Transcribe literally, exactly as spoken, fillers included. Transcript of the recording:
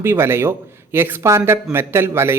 വലയോ expanded metal വലയോ.